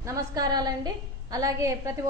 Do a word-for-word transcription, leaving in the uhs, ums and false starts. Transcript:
నమస్కారాలండి. అలాగే ప్రతి.